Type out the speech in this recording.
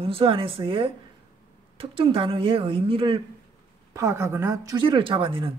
문서 안에서의 특정 단어의 의미를 파악하거나 주제를 잡아내는.